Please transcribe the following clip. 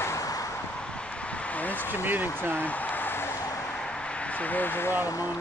And it's commuting time, so there's a lot of